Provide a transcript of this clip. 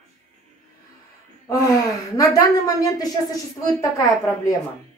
На данный момент еще существует такая проблема.